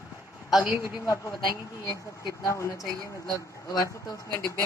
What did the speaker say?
अगली वीडियो में आपको बताएंगे कि ये सब कितना होना चाहिए। मतलब वैसे तो उसमें डिब्बे।